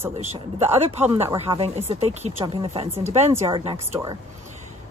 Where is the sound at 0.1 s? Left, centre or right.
Right.